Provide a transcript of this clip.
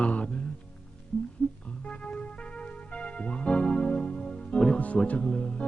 นะ ว้าว วันนี้คุณสวยจังเลย